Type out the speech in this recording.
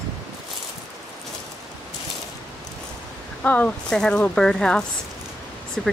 Oh, they had a little birdhouse. Super